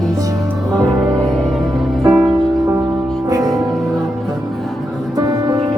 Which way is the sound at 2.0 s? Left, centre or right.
Right.